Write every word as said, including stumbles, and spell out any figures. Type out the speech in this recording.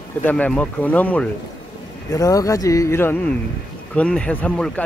그 다음에 뭐 건어물, 여러 가지 이런 건해산물까지.